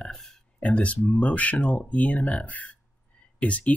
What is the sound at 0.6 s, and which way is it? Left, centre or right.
Speech, left.